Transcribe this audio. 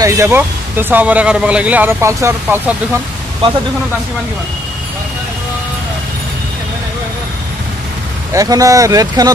আহি যাব। তো চাব পাৰে কাৰোবাক লাগিলে। আৰু পালচাৰ দুখনৰ দাম কিমান কিমান? এখনৰ ৰেডখনৰ।